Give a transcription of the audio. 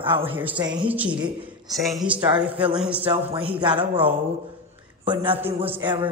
Out here saying he cheated, saying he started feeling himself when he got a role, but nothing was ever.